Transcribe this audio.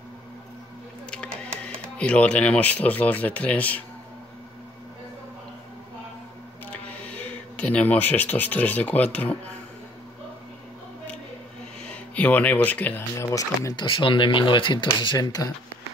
Y luego tenemos estos dos de 3. Tenemos estos 3 de 4. Y bueno, ahí vos queda. Ya vos comento, son de 1960.